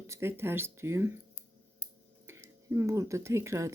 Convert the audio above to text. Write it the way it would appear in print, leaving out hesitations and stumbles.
Ve ters düğüm. Şimdi burada tekrar.